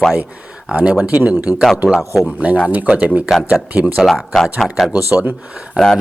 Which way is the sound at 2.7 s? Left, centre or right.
Right.